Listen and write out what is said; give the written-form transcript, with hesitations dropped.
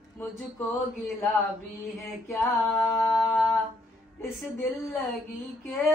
मुझको गिला भी है क्या इस दिल लगी के।